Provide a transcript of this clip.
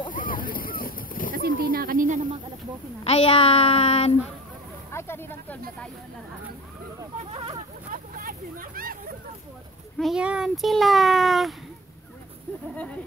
Kasi hindi na, kanina naman alas 12 na. Ayan. Ay, kaninang 12 na tayo. Ayan sila.